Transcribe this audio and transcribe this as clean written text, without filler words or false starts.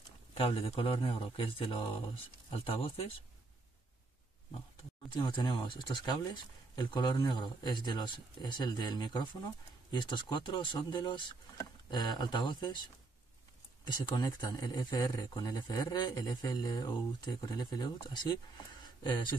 Cable de color negro que es de los altavoces. No, por último tenemos estos cables. El color negro es el del micrófono y estos cuatro son de los altavoces que se conectan el FR con el FR, el FLOUT con el FLOUT, así.